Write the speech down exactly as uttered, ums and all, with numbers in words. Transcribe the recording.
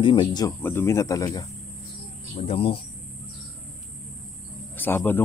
Hindi medyo, madumi na talaga. Madamo. Sabado.